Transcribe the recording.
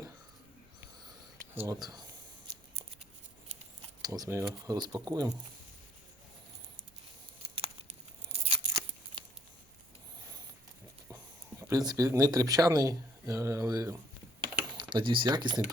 От. Ось ми його розпакуємо. В принципі, не тряпчаний, але, надіюсь, якісний.